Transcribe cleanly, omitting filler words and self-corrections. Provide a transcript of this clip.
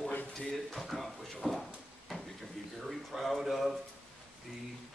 Board did accomplish a lot. You can be very proud of the